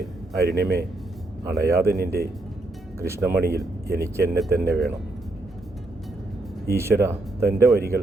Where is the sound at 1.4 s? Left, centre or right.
Centre.